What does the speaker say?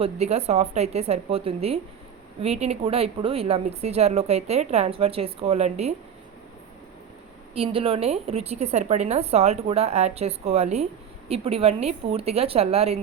కొద్దిగా సాఫ్ట్ అయితే సరిపోతుంది. వీటిని కూడా ఇప్పుడు ఇలా మిక్సీ జార్లోకి అయితే ట్రాన్స్ఫర్ చేసుకోవాలండి. ఇందులోనే రుచికి సరిపడిన సాల్ట్ కూడా యాడ్ చేసుకోవాలి. ఇప్పుడు ఇవన్నీ పూర్తిగా చల్లారిన.